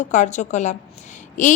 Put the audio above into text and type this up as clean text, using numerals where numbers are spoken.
কার্যকলাপ। এই।